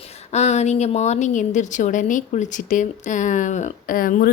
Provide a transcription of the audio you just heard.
நீங்கள் மார்னிங் எந்திரிச்ச உடனே குளிச்சுட்டு.